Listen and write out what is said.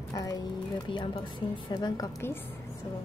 I will be unboxing 7 copies, so